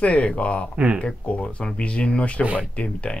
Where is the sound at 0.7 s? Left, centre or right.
Right.